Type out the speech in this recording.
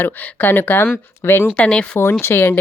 కనుక వెంటనే ఫోన్ చేయండి.